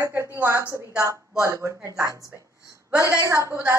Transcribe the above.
करती हूँ आप सभी का बॉलीवुड हेडलाइंस में। वेल गाइस, आपको बता